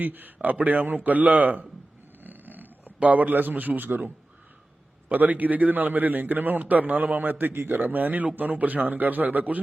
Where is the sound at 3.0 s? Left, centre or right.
Right.